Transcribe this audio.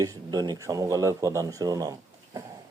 দৈনিক সমকালের প্রধান শিরোনাম।